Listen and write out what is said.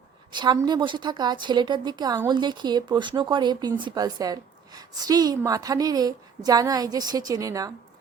সামনে বসে থাকা ছেলেটার দিকে আঙুল দেখিয়ে প্রশ্ন করে প্রিন্সিপাল স্যার। শ্রী মাথা নেড়ে জানায় যে সে চেনে না।